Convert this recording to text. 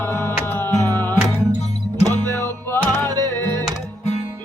হতেও পারে।